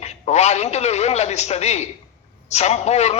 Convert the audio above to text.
వారింటిలో ఏం లభిస్తుంది? సంపూర్ణ.